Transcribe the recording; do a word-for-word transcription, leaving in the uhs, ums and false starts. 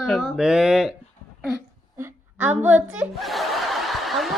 네. 안 보였지? 안.